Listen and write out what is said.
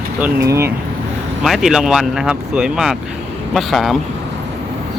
ต้นนี้ ไม้ติดรางวัลนะครับ สวยมาก มะขาม